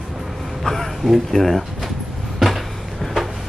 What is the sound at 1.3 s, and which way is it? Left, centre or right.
Speech, centre.